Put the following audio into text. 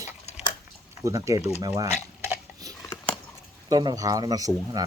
คุณสังเกตดูไหมว่า ต้นมะพร้าวเนี่ยมันสูงขนาด